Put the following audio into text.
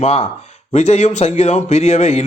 விஜயும் சங்கீதமும் பிரியவே.